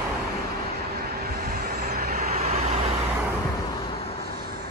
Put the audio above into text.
(no speech)